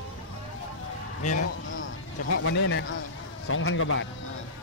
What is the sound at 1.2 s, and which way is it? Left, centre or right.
A man's voice, left.